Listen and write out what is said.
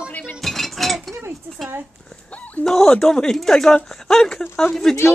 Can you wait a sec? No, don't wait. I'm video.